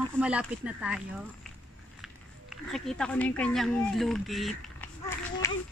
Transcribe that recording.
Kung malapit na tayo. Nakikita ko na yung kanyang blue gate.